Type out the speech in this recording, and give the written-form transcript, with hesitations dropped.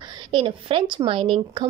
in a French mining